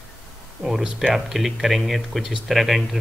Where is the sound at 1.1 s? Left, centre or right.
Centre.